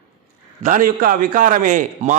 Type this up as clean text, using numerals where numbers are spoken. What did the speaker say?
దాని యొక్క వికారమే మా.